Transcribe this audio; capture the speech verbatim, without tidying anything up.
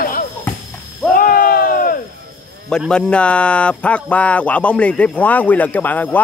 Bình Minh uh, phát ba quả bóng liên tiếp hóa quy lực các bạn ơi, quá.